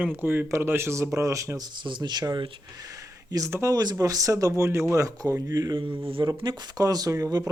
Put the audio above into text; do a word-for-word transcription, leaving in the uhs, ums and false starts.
Підтримкою передачі зображення зазначають. І здавалось би, все доволі легко. Ю- Виробник вказує, ви.